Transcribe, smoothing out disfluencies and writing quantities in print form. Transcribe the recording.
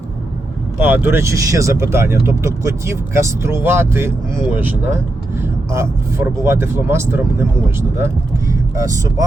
А, до речі, ще запитання. Тобто котів каструвати можна, а фарбувати фломастером не можна, да? Собак.